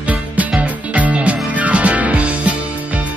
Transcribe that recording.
(no speech)